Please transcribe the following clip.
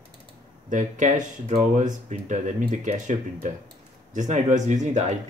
The cash drawers printer, that means the cashier printer. Just now it was using the IP.